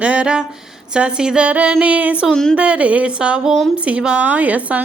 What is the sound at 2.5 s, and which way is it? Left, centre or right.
A woman's voice, right.